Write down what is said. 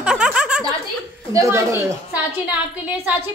दादी देखो आंटी, साची ने आपके लिए, साची।